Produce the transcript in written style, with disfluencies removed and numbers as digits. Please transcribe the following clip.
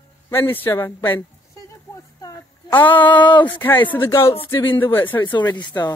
When, Miss Joanne? When? Oh, okay, so the goat's doing the work, so it's already started.